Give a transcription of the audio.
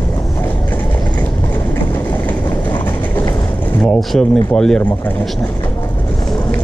Волшебный Палермо, конечно.